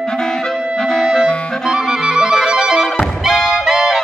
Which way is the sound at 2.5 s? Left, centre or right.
Centre.